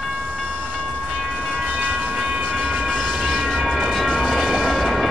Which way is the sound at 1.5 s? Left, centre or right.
Right.